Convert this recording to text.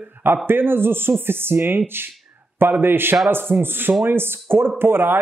Apenas o suficiente para deixar as funções corporais.